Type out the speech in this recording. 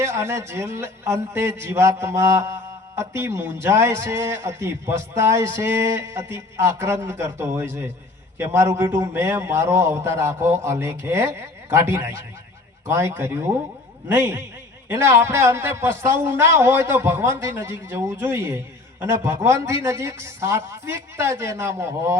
અને જે અંતે જીવાત્મા અતિ મૂંઝાય છે, અતિ પસ્તાય છે, અતિ આક્રંદ કરતો હોય છે કે મારું બેટું, મેં મારો અવતાર આખો અલેખે કાઢી નાખ્યો, કાંઈ કર્યું નહીં. એટલે આપણે અંતે પસ્તાવવું ના હોય તો ભગવાનથી નજીક જવું જોઈએ અને ભગવાનથી નજીક સાત્વિકતા જેનામાં હોય.